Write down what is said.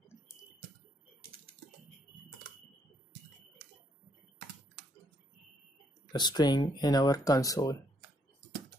the string in our console.